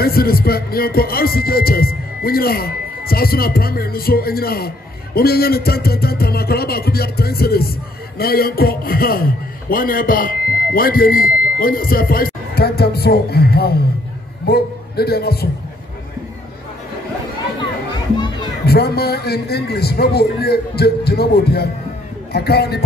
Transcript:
Cedis pɛ ne yɛnkɔ RCJHS. Monyina ha saa so na primary no so nyina ha. Wɔn yɛnyɛ no ntɛntɛntɛntɛm, akwadaa baako bi a 10 cedis na yɛnkɔ. Aha, wɔn na ɛba wɔn deɛ ni wɔn nyɛ sɛ five tɛntɛm so. Aha, mo ne deɛ na so. Drama in English nobo wie gye nobo dua aka nipa.